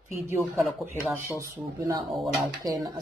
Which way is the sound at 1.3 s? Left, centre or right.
Centre.